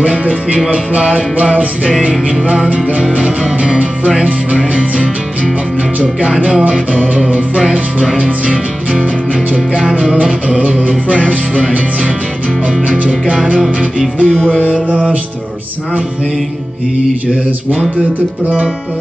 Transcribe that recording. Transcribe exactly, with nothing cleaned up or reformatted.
Rented him a flat while staying in London. Friends, friends of Nacho Cano, oh, friends, friends of Nacho Cano, oh, friends, friends of Nacho Cano. If we were lost or something, he just wanted the proper.